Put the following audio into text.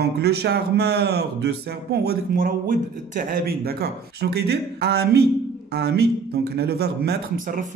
Donc le charmeur de serpents هو داك مروض الثعابين، d'accord. شنو كيدير؟ A mis، a mis. Donc هنا le verbe mettre مصرف.